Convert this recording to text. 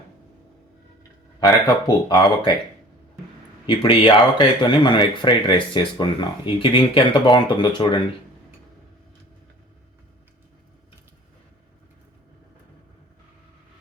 అరకప్పు ఆవకాయ. ఇప్పుడు ఈ ఆవకాయతోనే మనం egg fried rice చేసుకుంటున్నాం. ఇది ఇంకెంత బాగుంటుందో చూడండి.